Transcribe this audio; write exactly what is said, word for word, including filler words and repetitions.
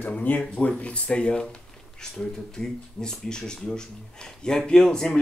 Это мне бой предстоял, что это ты не спишь и ждешь меня. Я пел земля.